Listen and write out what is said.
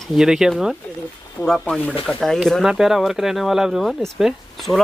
ये देखिए एवरीवन, ये देखिए पूरा 5 मीटर कटा है ये सर। कितना प्यारा वर्क रहने वाला है एवरीवन इस पे। 16।